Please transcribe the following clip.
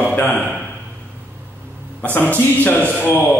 Have done. But some teachers or